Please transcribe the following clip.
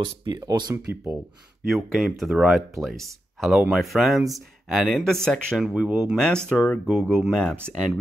Awesome people, you came to the right place. Hello, my friends, and in this section we will master Google Maps and